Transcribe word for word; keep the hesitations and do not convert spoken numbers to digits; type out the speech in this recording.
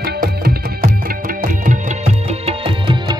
(no speech)